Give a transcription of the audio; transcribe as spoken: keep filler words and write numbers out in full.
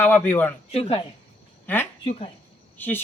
ખાવા પીવાનું. શું ખાય? હે? શું ખાય? શીશ.